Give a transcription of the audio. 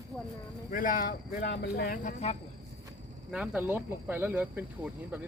เวลามันแล้งคักๆน้ำจะลดลงไปแล้วเหลือเป็นโขดหินแบบนี้